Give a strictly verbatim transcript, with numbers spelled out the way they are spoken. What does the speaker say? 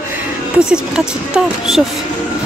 Poussette بقات في الدار. شوف.